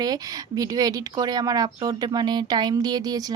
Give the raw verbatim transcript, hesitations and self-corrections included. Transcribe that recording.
Video edit করে আমার upload মানে টাইম দিয়ে দিয়েছিলাম।